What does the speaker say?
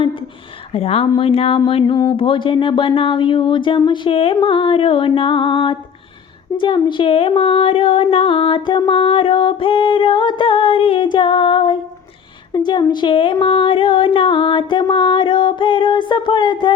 રામ નામનું ભોજન બનાવ્યું, જમશે મારો નાથ, જમશે મારો નાથ, મારો ફેરો તરી જાય. જમશે મારો નાથ, મારો ફેરો સફળ.